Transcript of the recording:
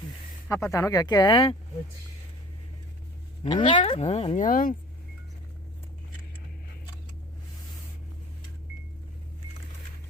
아파트 안 오게 할게. 그렇지. 응? 안녕. 응, 안녕.